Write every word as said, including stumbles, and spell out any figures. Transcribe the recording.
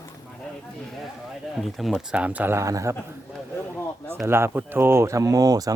มีทั้งหมดสามศาลานะครับ ศาลาพุทโธธัมโมสัง